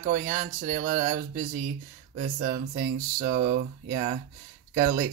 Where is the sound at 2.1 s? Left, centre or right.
Right.